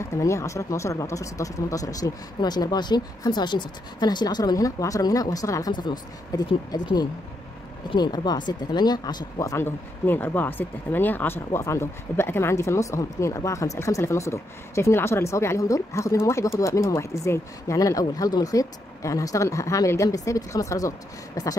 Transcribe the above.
8 10 12 14 16 18 20 22 24 25 سطر. فأنا هشيل 10 من هنا و10 من هنا وهشتغل على 5 في النص. ادي 2 ادي 2 2 4 6 8 10، واقف عندهم. 2 4 6 8 10، واقف عندهم. اتبقى كام عندي في النص؟ اهم 2 4 5، الخمسة اللي في النص دول. شايفين ال10 اللي صوابعي عليهم دول؟ هاخد منهم واحد واخد منهم واحد. إزاي؟ يعني أنا الأول هلضم الخيط، يعني هشتغل هعمل الجنب الثابت في الخمس خرزات بس عشان.